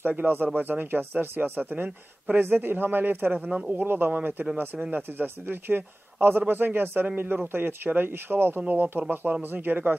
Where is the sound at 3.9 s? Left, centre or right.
Right.